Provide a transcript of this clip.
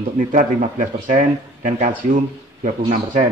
Untuk nitrat 15% dan kalsium 26%.